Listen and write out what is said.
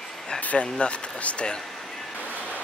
Van Loft Hostel.